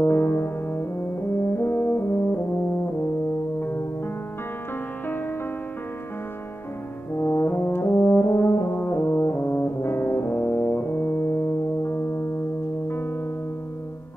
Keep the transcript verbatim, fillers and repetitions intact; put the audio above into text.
(no speech)